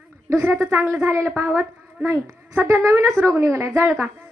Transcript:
दुसऱ्याचं चांगलं झालेलं पाहवत नाही. सध्या नवीनच रोग निघालाय, जळका.